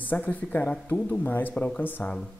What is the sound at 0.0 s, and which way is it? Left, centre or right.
A man's voice, left.